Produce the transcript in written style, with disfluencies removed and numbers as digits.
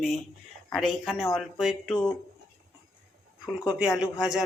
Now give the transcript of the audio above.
মেয়ে। আর এইখানে অল্প একটু ফুলকপি আলু ভাজা।